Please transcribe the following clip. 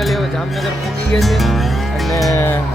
હવે જામનગર પહોંચી ગયા છે અને.